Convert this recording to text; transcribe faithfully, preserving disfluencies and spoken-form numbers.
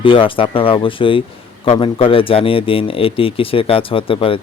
Viewers, আপনারা অবশ্যই comment করে জানিয়ে দিন এটি কিসের কাজ হতে পারে।